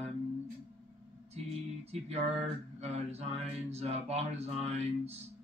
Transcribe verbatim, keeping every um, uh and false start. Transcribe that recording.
Um, T, T P R uh, Designs, uh, Baja Designs.